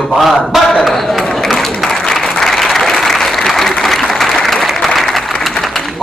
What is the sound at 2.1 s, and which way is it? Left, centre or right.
Applause, centre.